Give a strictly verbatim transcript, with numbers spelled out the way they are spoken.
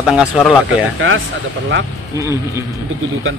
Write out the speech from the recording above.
Tangkas perlak ya. Tangkas, ada perlak. Mm-hmm. Untuk dudukan.